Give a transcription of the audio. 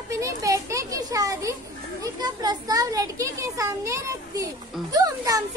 अपने बेटे की शादी का प्रस्ताव लड़की के सामने रख दी। धूमधाम से।